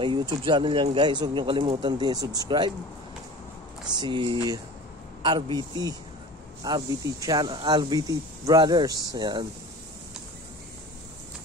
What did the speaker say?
May YouTube channel yan guys, huwag niyo kalimutan din subscribe. Si RBT Channel, RBT Brothers. Ayan.